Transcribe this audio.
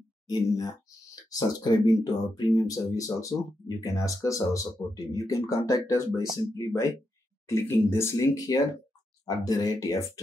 In subscribing to our premium service also, you can ask us, our support team. You can contact us by simply by clicking this link here at the rate